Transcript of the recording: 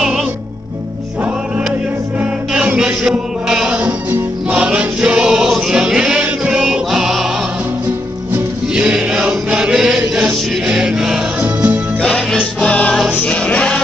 Sola i estranya una jove, melangiosament trobar, i era una bella sirena que en esports.